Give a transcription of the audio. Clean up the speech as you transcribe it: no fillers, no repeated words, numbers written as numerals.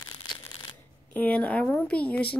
And I won't be using